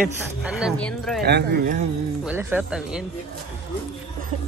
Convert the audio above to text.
Andan bien drogadictos. Huele feo también.